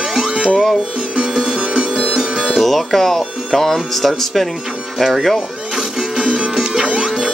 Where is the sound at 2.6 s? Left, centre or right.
Centre.